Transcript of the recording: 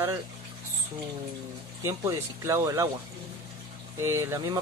Su tiempo de ciclado del agua. La misma.